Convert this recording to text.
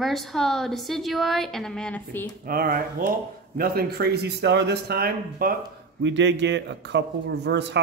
Reverse Holo Decidueye and a Manaphy. All right, well, nothing crazy stellar this time, but we did get a couple reverse